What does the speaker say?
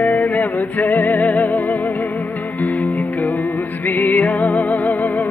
Ever tell. It goes beyond.